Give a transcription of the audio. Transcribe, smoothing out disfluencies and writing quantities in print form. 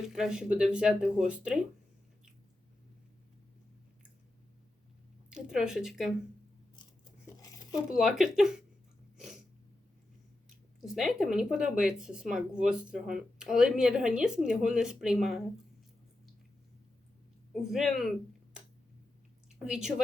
Краще буде взяти гострий. І трошечки поплакати. Знаєте, мені подобається смак гострого, але мій організм його не сприймає. Він відчуває.